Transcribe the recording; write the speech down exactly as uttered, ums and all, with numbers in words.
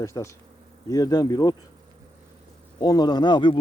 Arkadaşlar yerden bir ot. Onlardan ne yapıyor?